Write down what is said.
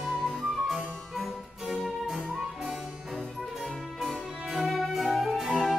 (no speech)